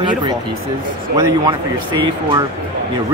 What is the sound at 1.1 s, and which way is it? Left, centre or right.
Speech, centre.